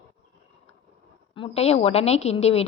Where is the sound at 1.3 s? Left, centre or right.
Left.